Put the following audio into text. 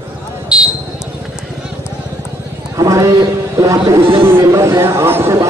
हमारे क्लब के जितने भी मेंबर्स हैं आपसे।